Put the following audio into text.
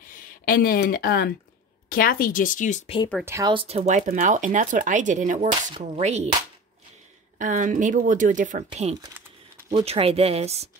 And then Kathy just used paper towels to wipe them out, and that's what I did, and it works great. Maybe we'll do a different pink. We'll try this.